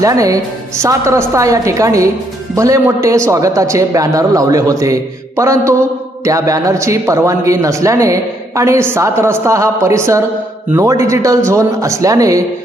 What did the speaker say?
असल्याने सात रस्ता या ठिकाणी भले मोठे स्वागताचे बॅनर लावले होते, परंतु त्या बॅनरची परवानगी नसल्याने आणि सात रस्ता हा परिसर no digital zone असल्याने.